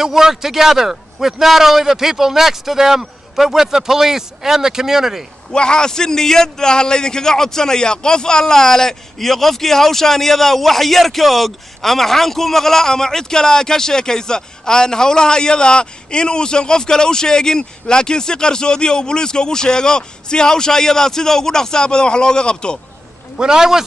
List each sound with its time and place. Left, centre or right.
0.0 s a man's voice: centre
5.5 s a man's voice: centre
23.4 s a man's voice: centre